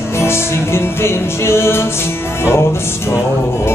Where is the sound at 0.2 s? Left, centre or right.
Left.